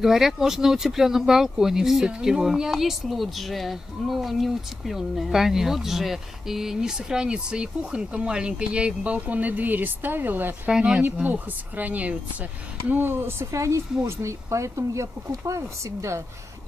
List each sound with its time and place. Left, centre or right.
0.0 s speech: centre; by 10.7 s right
10.7 s speech: centre
11.2 s speech: right
12.9 s speech: right
13.5 s speech: right